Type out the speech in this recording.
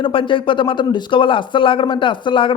పని చేయకపోతే మాత్రం డిస్కో వల్ల అస్సలు లాగడం అంటే అస్సలు లాగడం.